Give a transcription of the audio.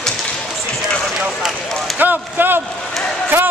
Come, come, come.